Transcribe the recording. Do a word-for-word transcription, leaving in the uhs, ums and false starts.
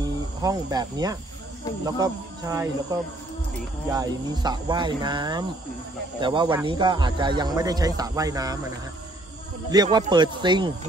ห้องแบบเนี้ย แล้วก็ใช่แล้วก็ ใหญ่มีสระว่ายน้ำ แต่ว่าวันนี้ก็อาจจะยังไม่ได้ใช้สระว่ายน้ำอะนะฮะ เรียกว่าเปิดซิง